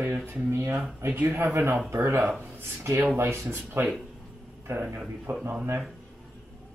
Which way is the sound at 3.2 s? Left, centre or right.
Right.